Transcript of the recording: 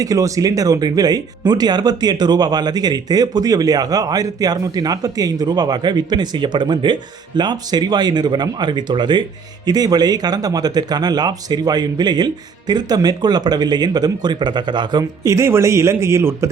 Kilo cylinder ஒன்றின் விலை 168 ரூபாவால் அதிகரித்து புதிய விலையாக 1645 ரூபாவாக விற்பனை செய்யப்படும் என்று லாப்ஸ் எரிவாயு நிறுவனம் அறிவித்துள்ளது. இதேவேளை கடந்த மாதத்திற்கான லாப்ஸ் எரிவாயுவின் விலையில் திருத்தம் மேற்கொள்ளப்படவில்லை என்பதும் குறிப்பிடத்தக்கதாகும். இதேவேளை இலங்கையில் உற்பத்தி